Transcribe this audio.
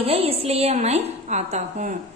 है इसलिए मैं आता हूँ.